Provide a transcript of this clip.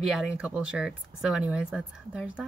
Be adding a couple shirts. So anyways, there's that.